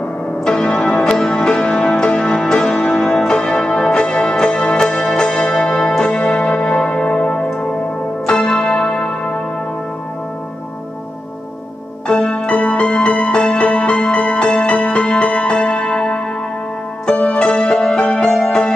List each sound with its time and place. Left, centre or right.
0.5 s music: centre
8.3 s a sound: centre
12.1 s music: centre
12.4 s music: left